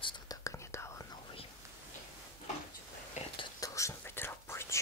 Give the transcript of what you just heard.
Так и не дала новый. Этот должен быть рабочий.